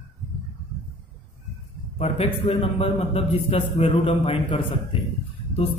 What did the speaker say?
Perfect square number मतलब जिसका square root हम फाइंड कर सकते हैं। तो।